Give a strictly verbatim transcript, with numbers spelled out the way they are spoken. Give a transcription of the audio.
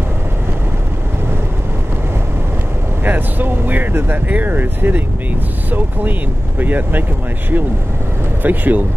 Yeah, it's so weird that that air is hitting me so clean, but yet making my shield, face shield,